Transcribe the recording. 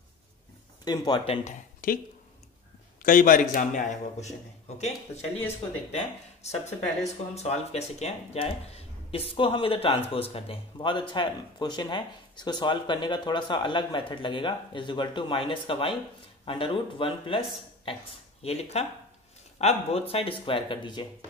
Important है, ठीक, कई बार एग्जाम में आया हुआ क्वेश्चन है। ओके, तो चलिए इसको देखते हैं। सबसे पहले इसको हम सॉल्व कैसे किया जाए, इसको हम इधर ट्रांसपोज कर दें। बहुत अच्छा क्वेश्चन है, इसको सॉल्व करने का थोड़ा सा अलग मेथड लगेगा। Is equal to minus का y under root 1 plus x, ये लिखा। अब both side square कर दीजिए।